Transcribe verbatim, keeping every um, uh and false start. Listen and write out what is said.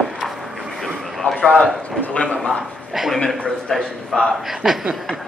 I'll try to limit my twenty-minute presentation to five.